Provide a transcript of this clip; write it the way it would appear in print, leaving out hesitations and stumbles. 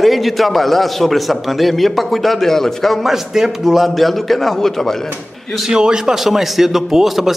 Parei de trabalhar sobre essa pandemia para cuidar dela. Ficava mais tempo do lado dela do que na rua trabalhando. E o senhor hoje passou mais cedo no posto,